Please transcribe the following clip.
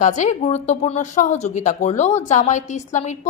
কাজে গুরুত্বপূর্ণ সহযোগিতা করল জামায়াতে ইসলামীর।